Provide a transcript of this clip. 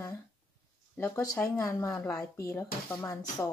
แล้วก็ใช้งานมาหลายปีแล้วค่ะประมาณ